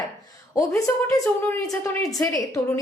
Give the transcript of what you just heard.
অভিযোগ ওঠে যৌন নির্যাতনের জেরে তরুণী।